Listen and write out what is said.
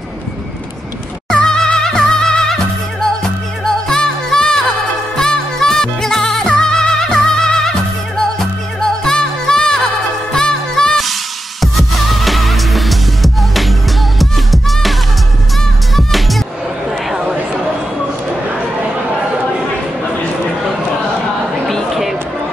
What the hell is this? BK.